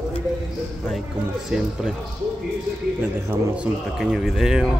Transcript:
Ahí como siempre les dejamos un pequeño video.